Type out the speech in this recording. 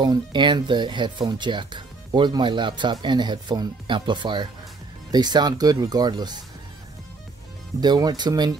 And the headphone jack, or my laptop and a headphone amplifier. They sound good regardless. There weren't too many.